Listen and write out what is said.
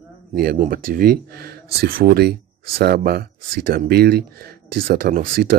Ni ya Gomba TV 0762 956.